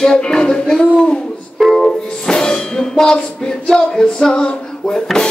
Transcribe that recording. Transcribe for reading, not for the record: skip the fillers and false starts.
Get me the news. He said, you must be joking, son. When